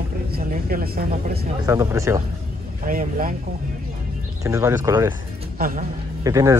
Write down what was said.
Se limpia, le está dando precio. Le está dando precio. Ahí en blanco. Tienes varios colores. Ajá. ¿Qué tienes?